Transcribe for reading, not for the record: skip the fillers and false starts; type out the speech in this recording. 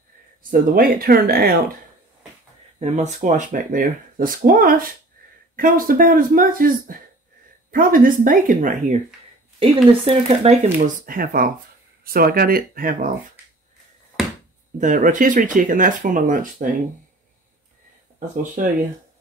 So the way it turned out, and my squash back there, the squash cost about as much as probably this bacon right here. Even this center cut bacon was half off. So I got it half off. The rotisserie chicken, that's for my lunch thing. I was going to show you.